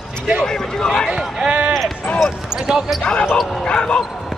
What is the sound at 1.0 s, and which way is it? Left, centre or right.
Speech, centre.